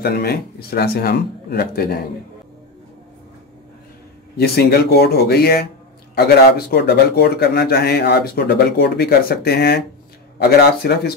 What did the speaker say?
बर्तन में इस तरह से हम रखते जाएंगे। ये सिंगल कोट हो गई है। अगर आप इसको डबल कोट करना चाहें आप इसको डबल कोट भी कर सकते हैं। अगर आप सिर्फ।